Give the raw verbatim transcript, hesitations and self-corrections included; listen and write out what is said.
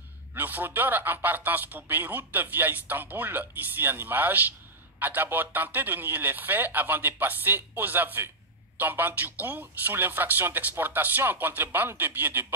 Le fraudeur en partance pour Beyrouth via Istanbul, ici en image, a d'abord tenté de nier les faits avant de passer aux aveux. Tombant du coup sous l'infraction d'exportation en contrebande de billets de banque.